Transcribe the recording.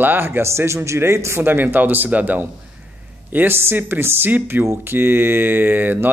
Larga seja um direito fundamental do cidadão. Esse princípio que nós